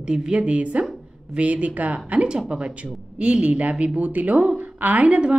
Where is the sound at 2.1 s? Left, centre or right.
Right.